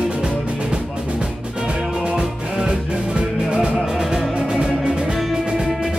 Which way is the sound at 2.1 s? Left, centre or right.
Centre.